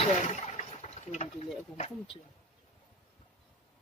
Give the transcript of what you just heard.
Chuan rawn ri leh hum hum thin.